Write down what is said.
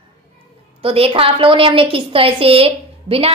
तो देखा आप लोगों ने हमने किस तरह से बिना